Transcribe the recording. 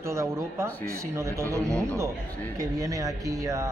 Toda Europa, sino de todo el mundo, que viene aquí.